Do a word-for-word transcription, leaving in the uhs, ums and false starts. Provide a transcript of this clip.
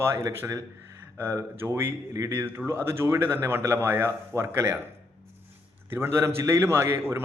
ഇലക്ഷനിൽ ജോയി ലീഡ് ചെയ്തിട്ടുള്ളൂ. അത് ജോയിയുടെ തന്നെ മണ്ഡലമായ വർക്കലയാണ്. തിരുവനന്തപുരം ജില്ലയിലുമാകെ ഒരു.